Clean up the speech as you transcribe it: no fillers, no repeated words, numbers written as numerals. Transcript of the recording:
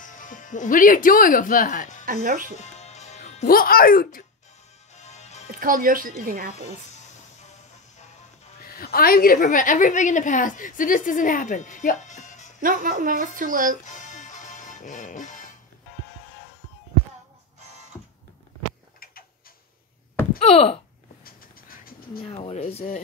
What are you doing with that? I'm Yoshi. What are you It's called Yoshi Eating Apples. I'm gonna prevent everything in the past so this doesn't happen. Yeah. No, no, no, it's too late. Ugh. Now what is it?